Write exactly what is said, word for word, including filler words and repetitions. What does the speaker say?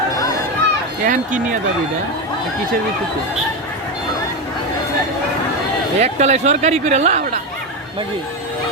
এখন কি নিয়ে যাবে এটা? কিসের ভিত্তিতে? একতলায় সরকারি করে লাভ নাকি?